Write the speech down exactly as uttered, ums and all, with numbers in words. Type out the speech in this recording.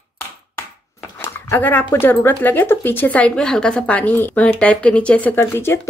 अगर आपको ज़रूरत लगे तो पीछे साइड में हल्का सा पानी टैप के नीचे ऐसे कर दीजिए।